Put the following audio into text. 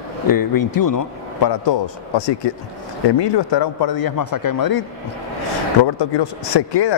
21 para todos. Así que Emilio estará un par de días más acá en Madrid. Roberto Quiroz se queda.